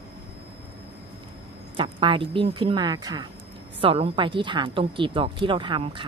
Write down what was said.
จับปลายริบบิ้นขึ้นมาค่ะสอดลงไปที่ฐานตรงกลีบดอกที่เราทำค่ะ